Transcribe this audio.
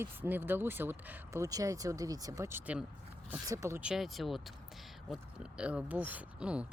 Не вдалося, от, виходить, от дивіться, бачите, оце виходить, от був, ну,